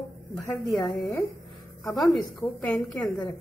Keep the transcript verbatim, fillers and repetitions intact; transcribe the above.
भर दिया है। अब हम इसको पैन के अंदर।